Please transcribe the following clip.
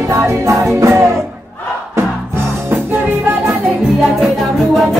Que viva la alegría, que la brúa.